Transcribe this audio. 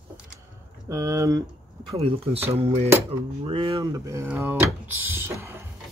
Probably looking somewhere around about.